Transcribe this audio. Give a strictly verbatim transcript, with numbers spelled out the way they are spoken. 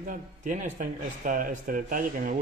Tiene esta, esta, este detalle que me gusta.